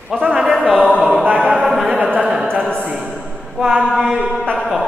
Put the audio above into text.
我想喺呢一度同大家分享一個真人真事，關於德國。